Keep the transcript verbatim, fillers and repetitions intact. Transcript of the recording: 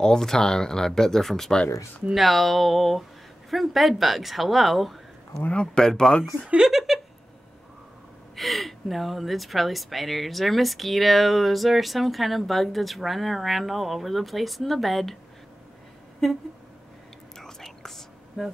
all the time, and I bet they're from spiders. No. They're from bed bugs. Hello. Oh, they're not bed bugs. No, it's probably spiders or mosquitoes or some kind of bug that's running around all over the place in the bed. No thanks. No.